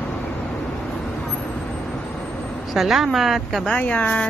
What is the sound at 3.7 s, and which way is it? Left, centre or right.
Speech, left.